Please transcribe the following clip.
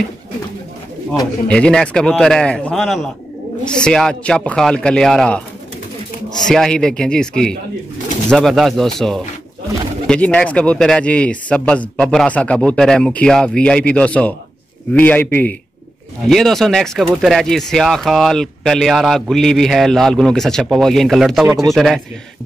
ये जी नेक्स्ट कबूतर है, स्याह चप खाल कलियारा, स्याही देखें जी इसकी, जबरदस्त दोस्तों। ये जी नेक्स्ट कबूतर है जी, सब्ज बबरा सा कबूतर है, मुखिया वीआईपी दोस्तों, वीआईपी। ये दोस्तों नेक्स्ट कबूतर है जी, स्याह खाल कलियारा, गुल्ली भी है, लाल गुलों के साथ छपा हुआ। ये इनका लड़ता हुआ कबूतर है।